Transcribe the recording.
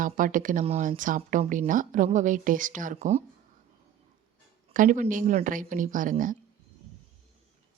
சாப்பாட்டுக்கு நம்ம சாப்பிட்டோம் அப்படின்னா ரொம்பவே டேஸ்ட்டாக இருக்கும். கண்டிப்பாக நீங்களும் ட்ரை பண்ணி பாருங்கள்.